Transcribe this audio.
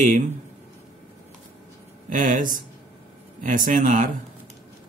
Same as SNR.